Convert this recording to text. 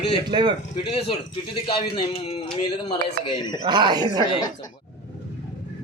पेटलंय बघ. पिटू दे, सोड, पिटू दे, काय होत नाही. मेले तर मरायचं सगळ्यांनी. हा, हे सगळं.